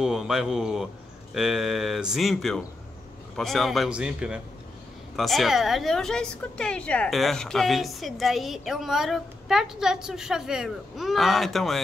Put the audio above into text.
Bairro Zimpel. Pode ser lá no bairro Zimpel, né? Tá certo. É, eu já escutei já. Acho que é esse daí. Eu moro perto do Edson Chaveiro. Ah, então é.